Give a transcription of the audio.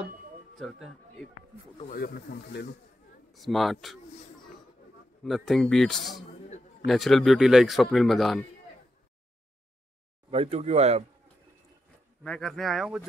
चलते हैं, एक फोटो भाई अपने फ़ोन पे ले लूँ। Smart, nothing beats natural beauty like Swapnil Madan. भाई तू क्यों आया अब? मैं करने आया हूँ।